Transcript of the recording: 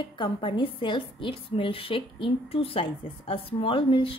Company sells its milkshake in two sizes, a small milkshake.